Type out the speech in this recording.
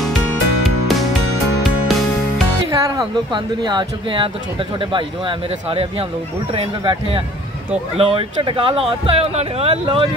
खैर हम लोग फन दुनिया आ चुके हैं। तो छोटे छोटे भाई जो हैं मेरे सारे, अभी हम लोग बुल ट्रेन पे बैठे हैं। तो लो झटका लाता है उन्होंने, लो जी।